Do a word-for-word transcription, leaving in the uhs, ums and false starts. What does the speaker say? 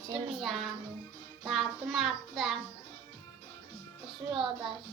Değil mi ya? Dağıttım attım. Su yoldaş.